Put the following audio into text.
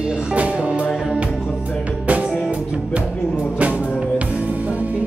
אחרי כמה ימים חוזרת בצניעות ובתמימות אומרת.